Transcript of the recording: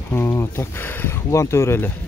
Так, уланта берели.